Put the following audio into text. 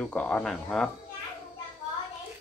Cỏ nào hết.